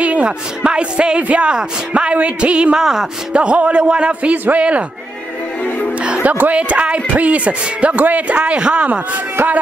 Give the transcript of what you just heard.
My Savior, my Redeemer, the Holy One of Israel, the great high priest, the great I am, God.